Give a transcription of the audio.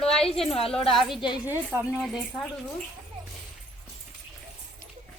આવી છે ને વાલોડા આવી જાય છે, તમને હું દેખાડું છું.